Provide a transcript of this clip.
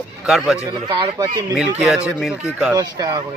Carp আছে এগুলো? Carp আছে, মিল্কি আছে, মিল্কি কার্প। 10 টাকা করে।